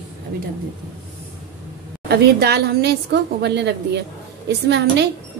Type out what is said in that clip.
अभी ढक देते हैं। अब ये दाल हमने इसको उबलने रख दिया। इसमें हमने